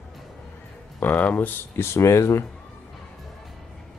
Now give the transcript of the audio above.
Vamos, isso mesmo.